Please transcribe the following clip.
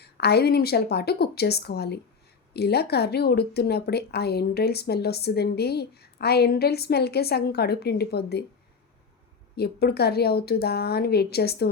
5 నిమిషాల పాటు కుక్ చేసుకోవాలి. ఇలా కర్రీ ఉడుకుతున్నప్పుడే ఆ ఎండ్రాయిల్ స్మెల్ వస్తుందండి. ఆ ఎండ్రాయిల్ స్మెల్కే సగం కడుపు నిండిపోద్ది. ఎప్పుడు కర్రీ అవుతుందా అని వెయిట్ చేస్తూ.